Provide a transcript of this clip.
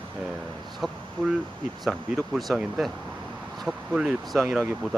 석불 입상, 미륵불상인데 석불 입상이라기보다.